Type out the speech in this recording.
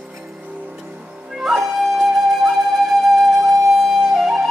(no speech)